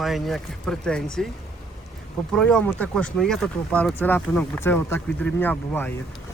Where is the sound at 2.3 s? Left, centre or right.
Centre.